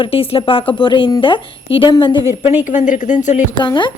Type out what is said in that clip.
ப்ராப்பர்ட்டிஸில் பார்க்க போகிற இந்த இடம் வந்து விற்பனைக்கு வந்திருக்குதுன்னு சொல்லியிருக்காங்க.